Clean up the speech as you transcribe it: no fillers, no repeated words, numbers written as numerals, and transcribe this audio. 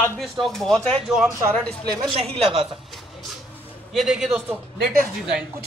आज भी स्टॉक बहुत है जो हम सारा डिस्प्ले में नहीं लगा सकते। ये देखिए दोस्तों लेटेस्ट डिजाइन कुछ।